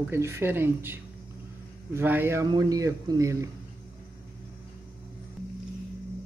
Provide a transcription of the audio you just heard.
É diferente. Vai amoníaco nele.